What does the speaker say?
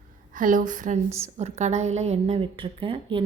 Hello friends, ஒரு கடாயில் எண்ணெய் விட்டுருக்கேன்.